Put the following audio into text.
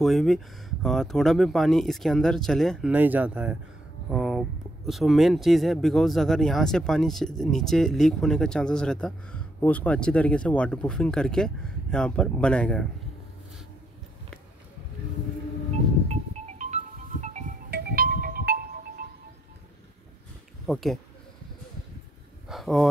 कोई भी थोड़ा भी पानी इसके अंदर चले नहीं जाता है। सो मेन चीज़ है, because अगर यहाँ से पानी नीचे लीक होने का चांसेस रहता, वो उसको अच्छी तरीके से वाटर प्रूफिंग करके यहाँ पर बनाया गया। ओके। और।